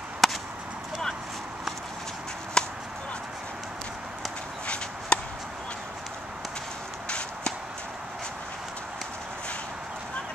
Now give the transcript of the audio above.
Come on. Come on. Come on.